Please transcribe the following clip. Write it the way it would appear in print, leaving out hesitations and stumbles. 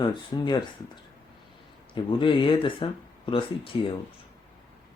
Ölçüsünün yarısıdır. Buraya y desem burası 2y olur.